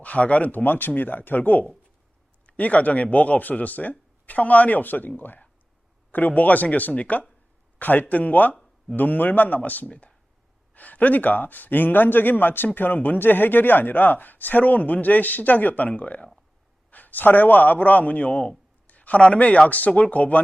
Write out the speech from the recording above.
하갈은 도망칩니다. 결국 이 가정에 뭐가 없어졌어요? 평안이 없어진 거예요. 그리고 뭐가 생겼습니까? 갈등과 눈물만 남았습니다. 그러니까 인간적인 마침표는 문제 해결이 아니라 새로운 문제의 시작이었다는 거예요. 사래와 아브라함은요, 하나님의 약속을 거부한